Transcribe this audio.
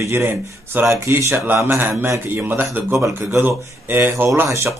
Jireen saraakiisha laamaha ammaanka iyo madaxda gobolka Gedo ee howlaha shaqo.